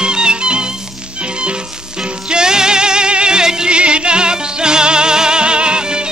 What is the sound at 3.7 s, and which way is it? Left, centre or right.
Music, right.